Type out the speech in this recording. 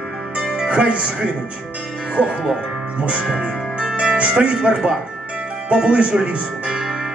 Хай згинуть хохло москалі. Стоїть верба поблизу лісу.